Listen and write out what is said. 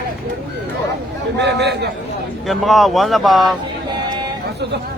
ကဲမက1လက်ပါ။